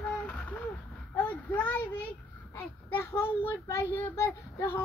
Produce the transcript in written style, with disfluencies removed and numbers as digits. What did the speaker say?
I was driving, and the home was right here, but the home.